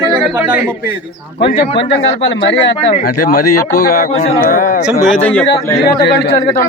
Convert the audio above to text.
కొంచెం కొంచెం కలపాలి మరీ అంత. అంటే మరీ ఎక్కువ కాకుండా. యూరియాతో పండించాలి.